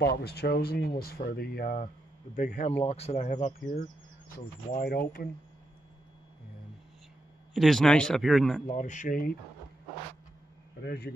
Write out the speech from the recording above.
Spot was chosen was for the big hemlocks that I have up here, so it's wide open. And it is nice up here, isn't it? A lot of shade. But as you